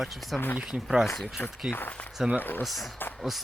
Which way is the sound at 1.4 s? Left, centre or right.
Left.